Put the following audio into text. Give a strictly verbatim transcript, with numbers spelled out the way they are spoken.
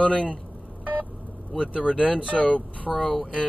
Running with the Radenso Pro N.